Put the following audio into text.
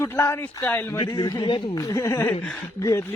सुटला आणि स्टाईल मध्ये घेतली.